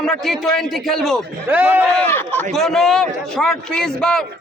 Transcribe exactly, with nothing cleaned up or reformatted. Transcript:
আমরা T twenty খেলবো, কোনো শর্ট পিচ বা।